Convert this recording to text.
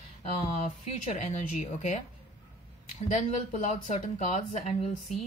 future energy, okay? Then we'll pull out certain cards and we'll see.